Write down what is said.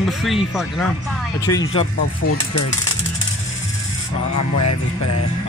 Number 3, fucking hell. I changed up about 40 quid. And whatever's but.